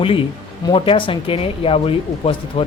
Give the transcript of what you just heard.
मुली मोठ्या संख्येने यावेळी उपस्थित होत्या.